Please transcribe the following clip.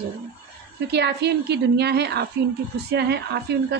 क्योंकि आप ही उनकी दुनिया है, आप ही उनकी खुशियाँ हैं, आप ही उनका।